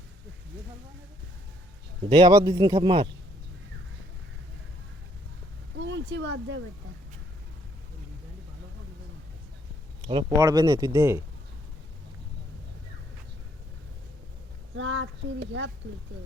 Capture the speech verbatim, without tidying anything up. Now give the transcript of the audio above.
দে আবার দুই তিন খাপ মার। কোন বাদ দেবে তা? ওরা পড়বে না, তুই দে। রাত তিরি খাপ তুলতে।